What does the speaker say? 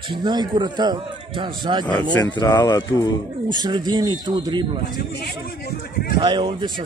Najgora ta zadnja A lopta. Centrala tu. U sredini tu driblati, mislim. A je ovde sa